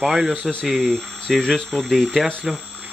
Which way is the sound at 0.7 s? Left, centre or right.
Centre.